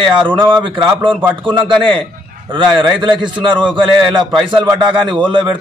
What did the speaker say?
ఆ రుణమాఫీ crop loan పట్టుకున్నాకనే రైతులకు ఇస్తున్నారు. ఒకవేళ ఇలా పైసలు పడ్డా కానీ ఓల్లో.